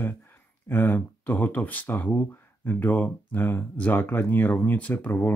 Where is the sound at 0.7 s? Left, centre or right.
Left.